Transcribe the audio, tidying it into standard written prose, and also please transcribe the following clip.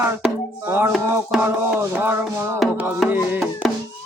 কর্ম কর ধর্ম হবে।